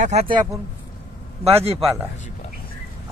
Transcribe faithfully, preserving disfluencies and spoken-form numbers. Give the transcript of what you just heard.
खाते अपन? भाजीपाला। भाजीपाला।